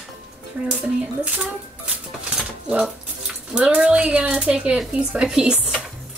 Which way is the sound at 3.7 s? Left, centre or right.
Right.